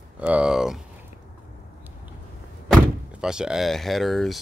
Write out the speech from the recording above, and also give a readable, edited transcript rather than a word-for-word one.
If I should add headers.